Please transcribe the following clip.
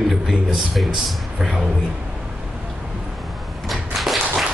Of being a sphinx for Halloween.